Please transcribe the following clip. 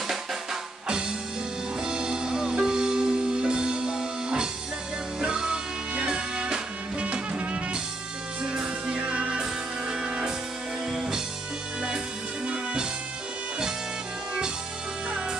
Let them know, yeah. Selassie, light this world.